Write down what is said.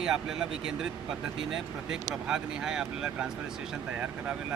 आपल्याला विकेंद्रित पद्धतीने प्रत्येक प्रभागनिहाय आपल्याला ट्रान्सफर स्टेशन तयार करावे.